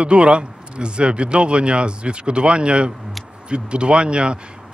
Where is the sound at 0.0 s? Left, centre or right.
Right.